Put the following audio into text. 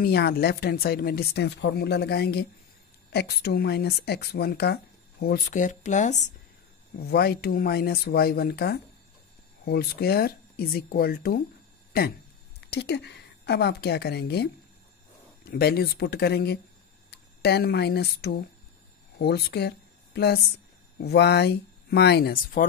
यहाँ left hand side में distance formula लगाएंगे, x2 minus x1 का whole square plus y2 minus y1 का whole square is equal to 10। ठीक है, अब आप क्या करेंगे, वैल्यूज पुट करेंगे, 10 minus 2 whole square plus y minus।